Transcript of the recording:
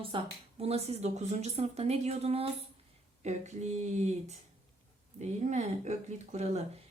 Buna siz 9. sınıfta ne diyordunuz? Öklit. Değil mi? Öklit kuralı.